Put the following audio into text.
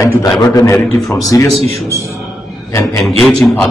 Trying to divert the narrative from serious issues and engage in other.